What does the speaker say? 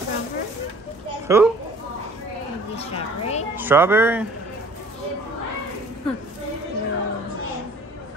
Strawberry? Who? Maybe strawberry. Strawberry?